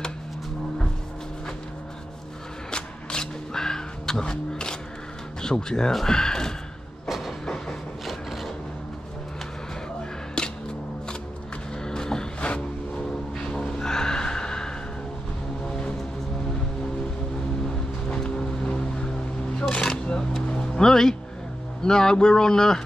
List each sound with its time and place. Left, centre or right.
2.7 s vehicle: left
5.4 s speech: centre
7.1 s train: centre
7.4 s vehicle: centre
8.1 s vehicle: centre
10.4 s a sound: centre
11.8 s vehicle: centre
12.4 s music: left
13.5 s a sound: centre
15.6 s music: left
18.0 s a sound: left
20.4 s music: left
21.8 s speech: centre